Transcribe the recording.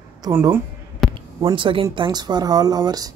தூண்டும். Once again thanks for all ours.